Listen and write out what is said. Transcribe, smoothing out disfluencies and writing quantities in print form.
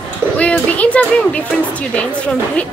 We will be interviewing different students from